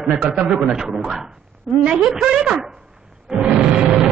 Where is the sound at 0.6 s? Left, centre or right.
Centre.